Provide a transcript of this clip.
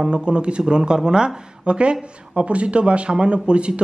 অন্য কোনো কিছু গ্রহণ করবো না। ওকে, অপরিচিত বা সামান্য পরিচিত।